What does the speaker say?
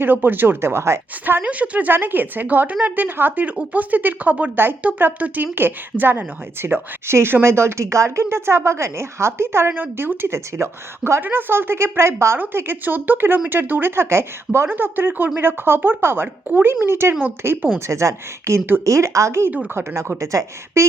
ওপর জোর দেওয়া হয়। স্থানীয় সূত্রে জানা গিয়েছে, ঘটনার দিন হাতির উপস্থিতির খবর দায়িত্বপ্রাপ্ত টিমকে জানানো হয়েছিল। সেই সময় দলটি গার্গেন্ডা চা বাগানে হাতি তাড়ানোর ডিউটিতে ছিল। ঘটনাস্থল থেকে প্রায় 12 থেকে 14 কিলোমিটার দূরে থাকায় বন দপ্তরের কর্মীরা খবর পাওয়ার 20 মিনিটের মধ্যেই পৌঁছে যান, কিন্তু এর আগেই দুর্ঘটনা ঘটে যায়।